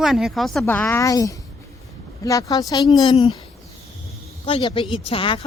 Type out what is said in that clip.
ให้เขาสบาย เวลาเขาใช้เงิน ก็อย่าไปอิจฉาเขา